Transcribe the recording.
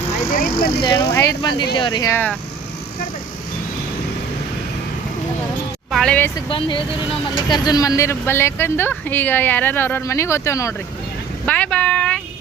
ಐದು ಮಂದಿ ಇದ್ದೇವ್ರಿ. ಹಾಂ, ಬಾಳೆ ವೇಸಕ್ಕೆ ಬಂದು ಹೇಳಿದ್ರಿ ನಾವು ಮಲ್ಲಿಕಾರ್ಜುನ್ ಮಂದಿರ ಬಲ್ಯಾಕಂದು. ಈಗ ಯಾರ್ಯಾರು ಅವ್ರವ್ರ ಮನೆಗೆ ಹೋಗ್ತೇವೆ ನೋಡ್ರಿ. ಬಾಯ್ ಬಾಯ್.